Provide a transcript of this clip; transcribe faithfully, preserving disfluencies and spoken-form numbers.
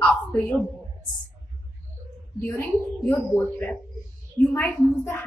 After your boards. During your board prep, you might lose the